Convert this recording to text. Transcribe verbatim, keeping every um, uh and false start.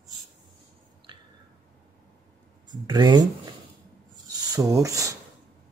Drain source.